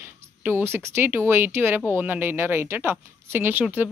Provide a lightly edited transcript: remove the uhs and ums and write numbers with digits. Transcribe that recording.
260, 280 വരെ പോകുന്നുണ്ട് ഇതിന്റെ റേറ്റ് കേട്ടോ. Single shoots.